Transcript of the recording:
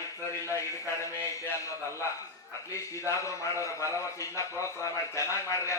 ಇದು ಸರಿ ಇಲ್ಲ, ಇದು ಕಡಿಮೆ ಐತೆ ಅನ್ನೋದಲ್ಲ. ಅಟ್ಲೀಸ್ಟ್ ಇದಾದ್ರೂ ಮಾಡೋರು ಬರೋ ವರ್ಷ ಇನ್ನ ಪ್ರೋತ್ಸಾಹ ಮಾಡಿ ಚೆನ್ನಾಗಿ ಮಾಡ್ರಿ.